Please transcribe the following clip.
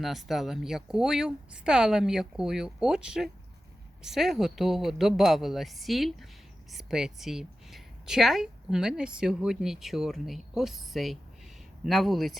Вона стала м'якою. Отже, все готово. Добавила сіль, спеції. Чай у мене сьогодні чорний, ось цей. На вулиці.